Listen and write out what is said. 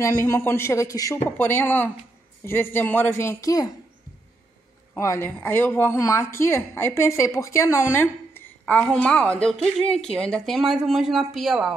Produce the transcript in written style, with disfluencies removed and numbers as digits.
Né? Minha irmã quando chega aqui chupa, porém ela às vezes demora a vir aqui. Olha, aí eu vou arrumar aqui. Aí pensei, por que não, né? Arrumar, ó, deu tudinho aqui, ó. Ainda tem mais umas na pia lá, ó.